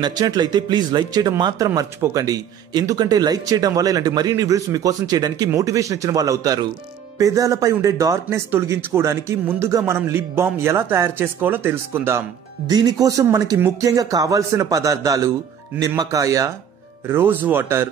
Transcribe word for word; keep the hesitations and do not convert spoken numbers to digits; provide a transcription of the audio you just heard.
నచ్చినట్లయితే please like చేయడం మాత్రం మర్చిపోకండి. ఎందుకంటే లైక్ చేయడం వల్ల ఇలాంటి మరిన్ని వీడియోస్ మీకోసం చేయడానికి మోటివేషన్ ఇచ్చిన వాళ్ళు అవుతారు. పెదాలపై ఉండే డార్క్నెస్ తొలగించుకోవడానికి ముందుగా మనం లిప్ బామ్ ఎలా తయారు చేసుకోవాలో తెలుసుకుందాం. దీనికోసం మనకి ముఖ్యంగా కావాల్సిన పదార్థాలు నిమ్మకాయ, రోజ్ వాటర్.